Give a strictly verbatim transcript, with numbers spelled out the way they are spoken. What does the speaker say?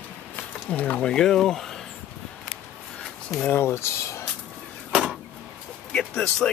There we go. So now let's get this thing.